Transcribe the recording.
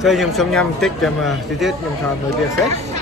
ខ្ញុំសុំញ៉ាំបន្តិចចាំតិចទៀតខ្ញុំថតមួយទៀតសេ។